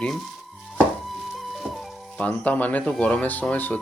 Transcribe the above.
ডিম। পান্তা মানে তো গরমের সময়।